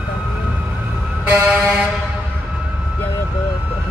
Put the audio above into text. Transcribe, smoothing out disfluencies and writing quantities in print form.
También. Ya veo todo esto.